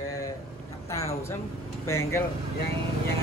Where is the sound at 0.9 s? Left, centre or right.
Centre.